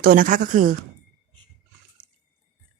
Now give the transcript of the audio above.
ตัวนะคะก็คือ